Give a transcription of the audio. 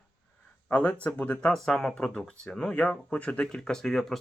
Але це буде та сама продукція. Ну, я хочу декілька слів, я просто.